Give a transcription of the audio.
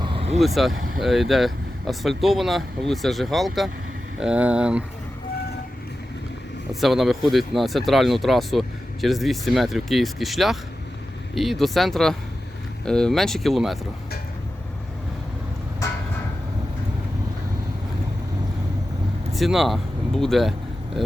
Вулиця йде асфальтована, вулиця Жигалка. Оце вона виходить на центральну трасу через 200 метрів Київський шлях і до центра менше кілометра. Ціна буде.